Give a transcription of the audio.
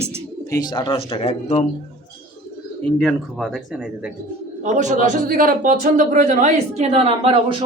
Fix 1800 টাকা, একদম Indian খোপা, দেখছেন? এই যে দেখেন। অবশ্য দর্শক যদি কারো পছন্দ প্রয়োজন হয়, স্ক্রিনে দেওয়া নাম্বার অবশ্যই।